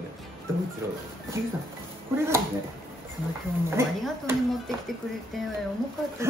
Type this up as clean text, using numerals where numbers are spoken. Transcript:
ドイツロード。ちぐさん、これがですね。その今日もありがとうね、持ってきてくれて。重かった。